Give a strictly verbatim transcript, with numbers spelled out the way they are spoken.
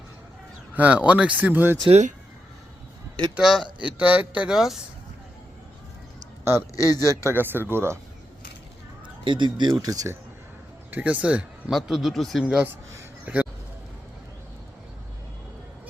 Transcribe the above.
হ্যাঁ, অনেক সিম হয়েছে। এটা এটা একটা গাছ, আর এই যে একটা গাছের গোড়া এদিক দিয়ে উঠেছে, ঠিক আছে। মাত্র দুটো সিম গাছ এখানে।